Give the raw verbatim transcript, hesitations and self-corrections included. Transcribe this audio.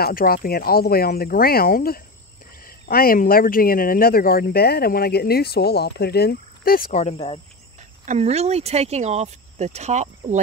Dropping it all the way on the ground. I am leveraging it in another garden bed, and when I get new soil, I'll put it in this garden bed. I'm really taking off the top layer.